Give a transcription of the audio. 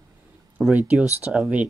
reduced away.